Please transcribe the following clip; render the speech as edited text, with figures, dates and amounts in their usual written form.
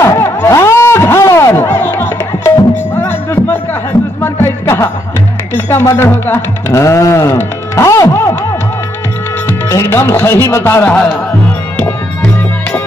दुश्मन का है, दुश्मन का इसका मर्डर होगा। हाँ। एकदम सही बता रहा है।